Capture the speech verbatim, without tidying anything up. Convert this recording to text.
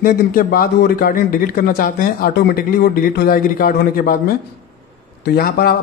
दिन के बाद वो रिकॉर्डिंग डिलीट करना चाहते हैं, ऑटोमेटिकली वो डिलीट हो जाएगी रिकॉर्ड होने के बाद में। तो यहाँ पर आप।